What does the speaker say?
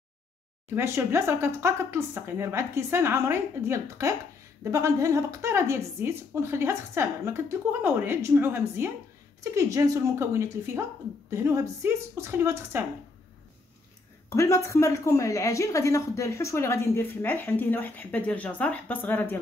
كما شفتوا البنات راه كتبقى كتلصق، يعني 4 كيسان عامرين ديال الدقيق. دابا غندهنها بقطيره ديال الزيت ونخليها تختمر، ما كتلكوها ما والو، تجمعوها مزيان حتى كيتجانسوا المكونات اللي فيها، دهنوها بالزيت وتخليوها تختمر. قبل ما تخمر لكم العجين غادي ناخذ الحشوه اللي غادي ندير في المالح. عندي هنا واحد الحبة ديال الجزر، حبه صغيرة ديال.